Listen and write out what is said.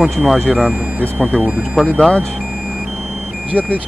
Continuar gerando esse conteúdo de qualidade. De Atlético.